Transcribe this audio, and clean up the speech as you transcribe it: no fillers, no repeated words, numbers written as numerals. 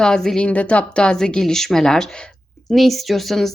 Tazeliğinde taptaze gelişmeler, ne istiyorsanız.